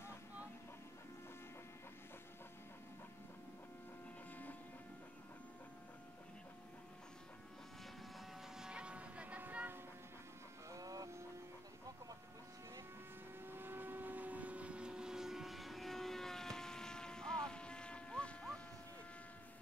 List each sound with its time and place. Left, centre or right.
8.5 s music: centre
10.7 s a sound: right
13.4 s vehicle: right; by 18.6 s centre